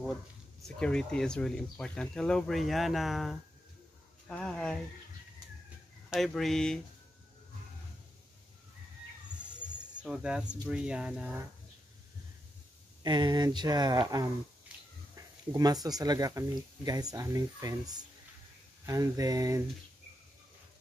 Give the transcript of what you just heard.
Security is really important. Hello, Brianna. Hi. Hi, Brie. So that's Brianna. And yeah, gumastos talaga kami, guys, sa aming fence. And then,